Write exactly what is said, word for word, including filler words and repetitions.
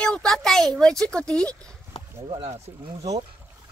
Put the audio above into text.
Ông toát tay với chút có tí. Đấy gọi là sự ngu dốt.